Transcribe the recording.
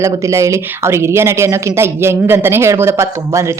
ಗೊತ್ತಿಲ್ಲ ಹೇಳಿ. ಅವ್ರಿಗೆ ಹಿರಿಯ ನಟಿ ಅನ್ನೋಕ್ಕಿಂತ ಹೆಂಗಂತಾನೆ ಹೇಳ್ಬೋದಪ್ಪ. ತುಂಬಾ ಅಂದ್ರೆ.